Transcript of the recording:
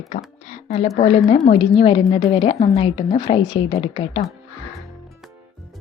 നല്ലപോലെ ഒന്ന് മൊരിഞ്ഞ് വരുന്നത് വരെ നന്നായിട്ടൊന്ന് ഫ്രൈ ചെയ്തെടുക്കാം കേട്ടോ.